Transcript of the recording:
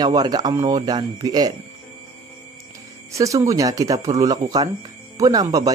Warga UMNO dan BN. Sesungguhnya kita perlu lakukan penambahbaikan.